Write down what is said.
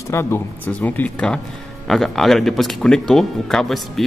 Administrador. Vocês vão clicar, agora depois que conectou o cabo USB,